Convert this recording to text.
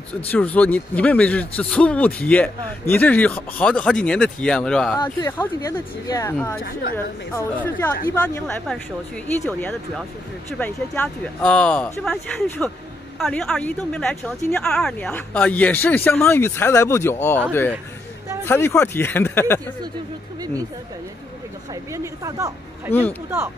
就是说你妹妹是初步体验，你这是好好几年的体验了，是吧？啊，对，好几年的体验啊，是哦，是这样，18年来办手续，19年的主要就是置办一些家具。置办家具的时候，2021都没来成，今年22年了。啊，也是相当于才来不久，对，才在一块体验的。这几次就是特别明显的感觉，就是这个海边这个大道，海边步道。